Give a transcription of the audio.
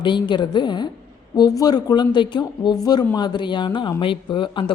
அப்படிங்கிறது ஒவ்வொரு குழந்தைக்கும் ஒவ்வொரு மாதிரியான அமைப்பு. அந்த.